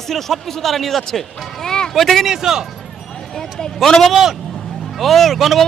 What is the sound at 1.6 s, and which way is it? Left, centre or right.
Music, centre.